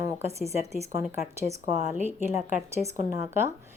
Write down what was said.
ఒక సిజర్ తీసుకొని కట్ చేసుకోవాలి. ఇలా కట్ చేసుకున్నాక.